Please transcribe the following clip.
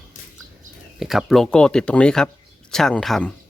นี่ครับโลโก้ติดตรงนี้ครับ ช่างทำ